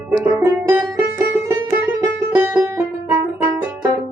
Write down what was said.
(no speech)